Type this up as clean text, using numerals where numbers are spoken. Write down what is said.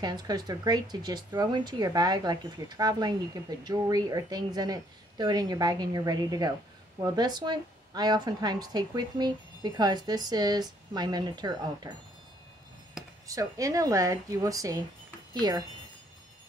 Because they're great to just throw into your bag. Like if you're traveling, you can put jewelry or things in it, throw it in your bag and you're ready to go. Well, this one I oftentimes take with me because this is my miniature altar. So in a lid, you will see here,